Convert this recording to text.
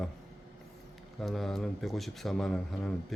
하나는 154만원, 하나는